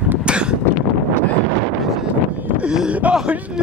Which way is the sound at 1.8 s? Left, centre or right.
Centre.